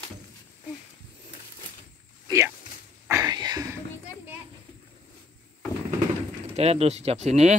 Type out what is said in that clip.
Iya. Kita lihat dulu sekejap sini.